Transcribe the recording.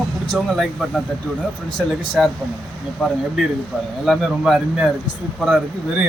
பிடிச்சவங்க லைக் பட்டனை தட்டி விடுங்க, ஃப்ரெண்ட்ஸ் எல்லாருக்கும் ஷேர் பண்ணுங்க. இங்கே பாருங்கள் எப்படி இருக்குது பாருங்கள். எல்லாமே ரொம்ப அருமையாக இருக்குது, சூப்பராக இருக்குது. வெறும்.